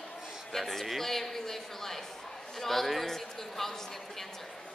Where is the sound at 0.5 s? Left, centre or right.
Centre.